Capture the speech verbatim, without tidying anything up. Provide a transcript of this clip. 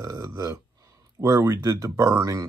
Uh, the where we did the burning.